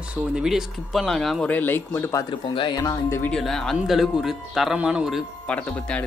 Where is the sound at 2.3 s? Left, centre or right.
Left.